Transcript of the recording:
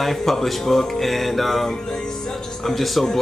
Ninth published book, and I'm just so blessed.